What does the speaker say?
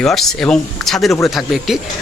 viewers, এবং ছাদের উপরে থাকবে একটি